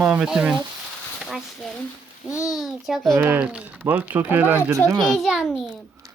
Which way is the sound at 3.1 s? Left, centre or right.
Right.